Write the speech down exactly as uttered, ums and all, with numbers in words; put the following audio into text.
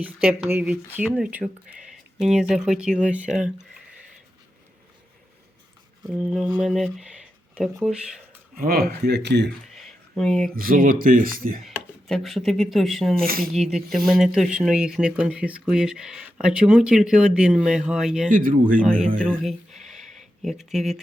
Теплий відтіночок. Мені захотілося. Ну, в мене також А, які ну, які. Золотисті. Так що тобі точно не підійдуть, ти в мене точно їх не конфіскуєш. А чому тільки один мигає? І другий А, і мигає. Другий. Як ти.